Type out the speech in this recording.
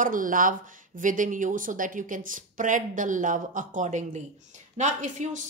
Love within you so that you can spread the love accordingly. Now, if you